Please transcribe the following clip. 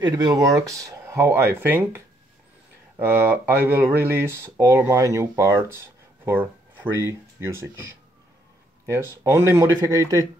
It will work how I think, I will release all my new parts for free usage. Yes, only modified.